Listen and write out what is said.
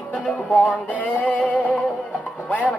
The newborn day. When